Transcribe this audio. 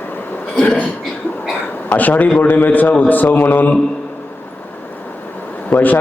आषाढी पौर्णिमेचा उत्सव म्हणून वैशाख.